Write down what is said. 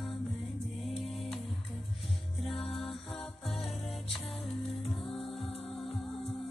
नेक राह पर चलना।